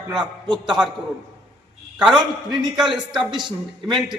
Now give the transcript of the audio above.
আপনারা প্রত্যাহার করুন। কারণ ক্লিনিক্যাল এস্টাবলিশমেন্ট।